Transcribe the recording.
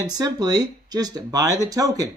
And simply just buy the token.